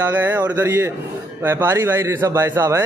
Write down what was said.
आ गए हैं और इधर ये व्यापारी भाई ऋषभ भाई साहब हैं।